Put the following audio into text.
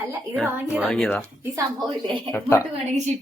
അല്ല, ഇത് വാങ്ങിയതാ. വാങ്ങിയതാ. ഈ സംഭവം ഇല്ലേ, എങ്ങോട്ട് വേണമെങ്കിൽ.